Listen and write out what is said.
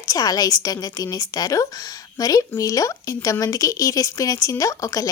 చాలా ఇష్టంగా తినేస్తారు. మరి మీలో ఎంతమందికి ఈ రెసిపీ నచ్చిందో ఒక